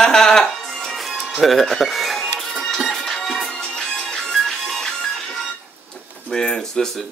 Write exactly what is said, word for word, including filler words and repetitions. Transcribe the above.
Man, listen.